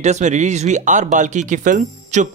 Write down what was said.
में रिलीज हुई आर बाल्की की फिल्म चुप।